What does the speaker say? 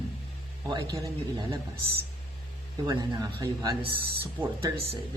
O ay kailan nyo ilalabas? Eh wala na nga kayo halos supporters eh.